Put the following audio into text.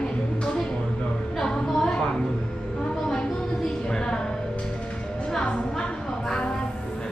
Cố định. Rồi. Cái đầu phaco ấy. Khoan luôn. Phaco mà anh cứ di chuyển là mới vào mống mắt, mới vào bao thôi.